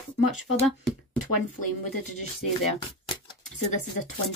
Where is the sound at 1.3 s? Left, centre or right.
Left.